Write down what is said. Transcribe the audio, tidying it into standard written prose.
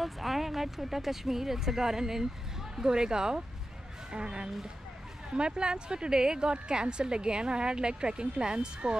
I am at Chota Kashmir. It's a garden in Goregaon, and my plans for today got cancelled again. I had like trekking plans for